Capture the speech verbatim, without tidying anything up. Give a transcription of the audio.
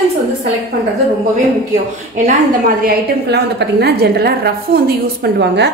வந்து செலக்ட் பண்ணுறது ரொம்பவே முக்கியம். ஏன்னா இந்த மாதிரி ஐட்டம்க்கெல்லாம் வந்து பார்த்தீங்கன்னா ஜென்ரலாக ரஃப் வந்து யூஸ் பண்ணுவாங்க.